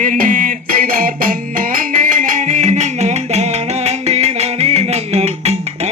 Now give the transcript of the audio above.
செய்தார் தன்னானே நானே நன்னம் தானே நானே நன்னம்.